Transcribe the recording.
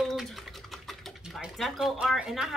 By DecoArt, and I